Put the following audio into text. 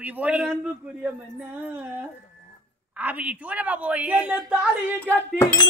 அன்புக்குரிய மன்னா அப்படி சூடமா போய் என்ன தாலியை கட்டி.